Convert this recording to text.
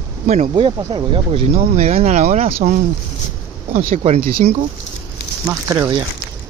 Bueno, voy a pasar ya, porque si no me gana la hora, son 11:45, más creo ya.